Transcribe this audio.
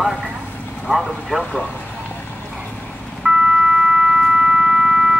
Onto the jump off.